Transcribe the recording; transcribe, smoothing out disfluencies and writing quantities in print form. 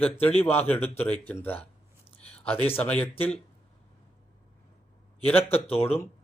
தெளிவாக எடுத்துரைக்கின்றார். அதே சமயத்தில் இரக்கத்தோடும்.